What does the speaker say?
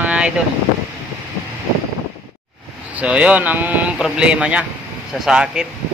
Mga idol. So yun ang problema niya sa sakit.